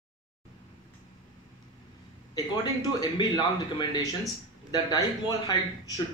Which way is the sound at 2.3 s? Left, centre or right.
Centre.